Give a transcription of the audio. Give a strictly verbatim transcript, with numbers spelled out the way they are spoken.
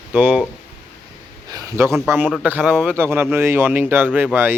তো যখন পাম্প মোটরটা খারাপ হবে তখন আপনার এই ওয়ার্নিংটা আসবে বা।